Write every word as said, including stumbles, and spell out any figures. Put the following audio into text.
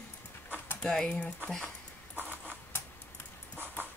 Mitä ihmettä.